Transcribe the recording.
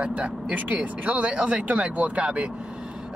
És kész. És az egy tömeg volt kb.